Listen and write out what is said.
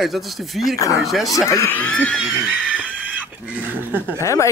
Dat is de vierde keer dat je zes zei. Hé, maar